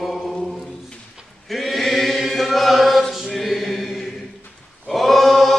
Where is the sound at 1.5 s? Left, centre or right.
Centre.